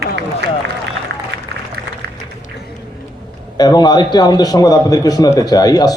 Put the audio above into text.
এবং আরেকটি আনন্দের সংবাদ আপনাদেরকে শোনাতে চাই।